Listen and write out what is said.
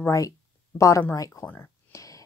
bottom right corner.